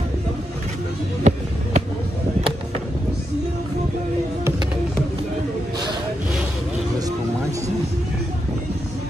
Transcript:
Espumante.